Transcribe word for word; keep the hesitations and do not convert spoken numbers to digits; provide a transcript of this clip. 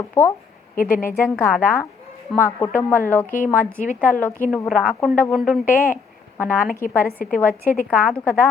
చెప్పు, ఇది నిజం కాదా? మా కుటుంబంలోకి, మా జీవితాల్లోకి నువ్వు రాకుండా ఉండుంటే మా నాన్నకి ఈ పరిస్థితి వచ్చేది కాదు కదా.